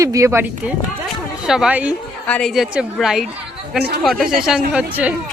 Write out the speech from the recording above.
বিয়ে বাড়িতে সবাই, আর এই যে হচ্ছে ব্রাইড, এখানে ফটো সেশন হচ্ছে।